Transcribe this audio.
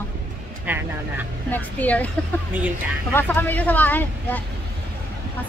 Na. Next year. Migil ka. Papasok kami dito sa bahay. Yeah.